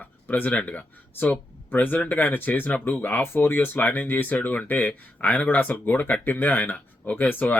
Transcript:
ప్రెసిడెంట్గా. సో ప్రెసిడెంట్గా ఆయన చేసినప్పుడు ఆ 4 ఇయర్స్లో ఆయన ఏం చేశాడు అంటే, ఆయన కూడా అసలు గోడ కట్టిందే ఆయన. Okay, so.